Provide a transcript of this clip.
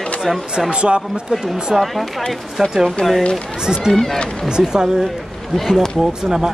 Siyamswapha, masiqeda ukumswapha sithathe yonke le system sifake ku-cooler box enama.